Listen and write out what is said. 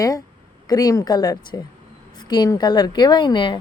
Cream colour છે, skin colour કહેવાય ને.